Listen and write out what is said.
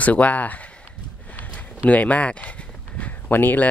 รู้สึกว่า เหนื่อยมาก วันนี้เลย